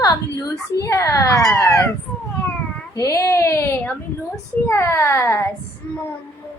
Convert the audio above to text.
আমি লুসিয়াস। হ্যাঁ, আমি লুসিয়াস।